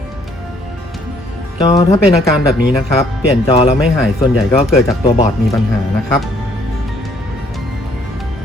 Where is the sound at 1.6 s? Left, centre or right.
Centre.